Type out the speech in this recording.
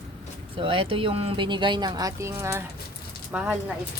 So, ito yung binigay ng ating mahal na.